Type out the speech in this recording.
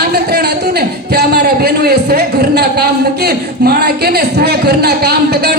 આમંત્રણ હતું ને કે અમારા બહેનોએ 100 ઘરના કામ મૂકી, માણા કે ને 100 ઘરના કામ બગાડ.